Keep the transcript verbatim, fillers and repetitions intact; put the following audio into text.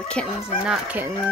Kittens and not kittens.